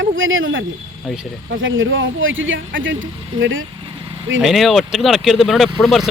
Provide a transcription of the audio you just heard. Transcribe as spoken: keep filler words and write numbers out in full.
പോവേനെന്നും പറഞ്ഞു. അത് ശരി. പക്ഷെ ഇങ്ങോട്ട് പോകാൻ പോയിട്ടില്ല. അഞ്ചു മിനിറ്റ് ഇങ്ങോട്ട് പിന്നെ. അതിന് ഒറ്റക്ക് നടക്കരുത്. ഇവനോട് എപ്പോഴും.